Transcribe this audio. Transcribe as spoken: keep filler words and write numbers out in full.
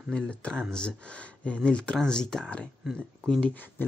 Nel trans, eh, nel transitare, quindi.